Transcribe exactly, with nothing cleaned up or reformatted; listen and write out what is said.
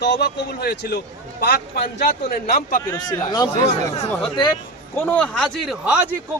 তওবা কবুল হয়েছিল পাক পাঞ্জাতনের নাম পাকের ওসিলায়। অতএব কোন হাজির হজই।